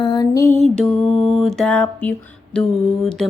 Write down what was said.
મને દૂધ આપ્યું, દૂધ.